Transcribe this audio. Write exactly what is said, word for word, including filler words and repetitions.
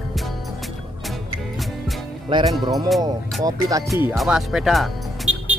Leren Bromo, kopi Taji, awas sepeda.